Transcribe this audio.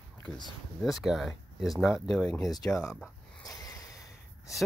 Because this guy is not doing his job.